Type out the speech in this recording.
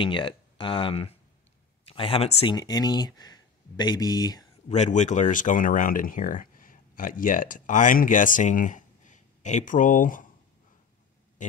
Yet. I haven't seen any baby red wigglers going around in here yet. I'm guessing April.